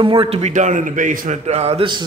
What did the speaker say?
Some work to be done in the basement. This